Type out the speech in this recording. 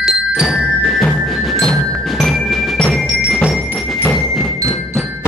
(no speech)